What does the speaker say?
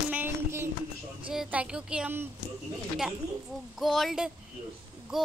मैं इनकी था क्योंकि हम वो गोल्ड।